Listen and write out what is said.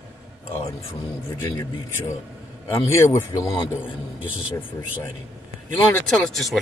From Virginia Beach. I'm here with Yolanda, and this is her first sighting. Yolanda, tell us just what